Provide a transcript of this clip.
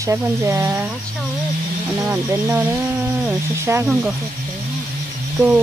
Sẽ bây giờ nó bên nó nữa xa xa không có cô.